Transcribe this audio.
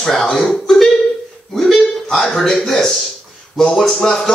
Value, whoop, whoop, I predict this. Well, what's left